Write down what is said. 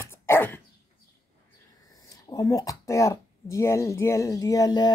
ومقطر ديال.